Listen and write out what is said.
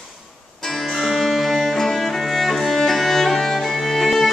(no speech)